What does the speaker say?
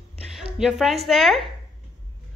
Your friends there?